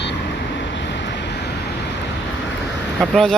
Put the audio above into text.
আপনারা।